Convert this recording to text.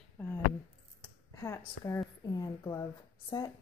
hat, scarf, and glove set.